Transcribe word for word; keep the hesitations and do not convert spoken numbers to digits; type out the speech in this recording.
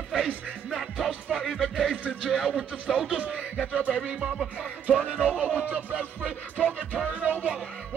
Face, not tough fighting the case in jail with your soldiers. Got your baby mama turning over with your best friend, talking, turning over.